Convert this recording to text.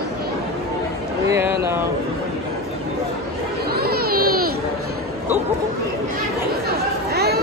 Yeah, no. Ooh.